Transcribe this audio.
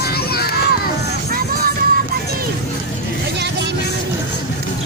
Banyak kali.